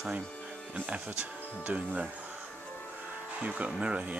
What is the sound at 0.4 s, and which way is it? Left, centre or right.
Speech, centre.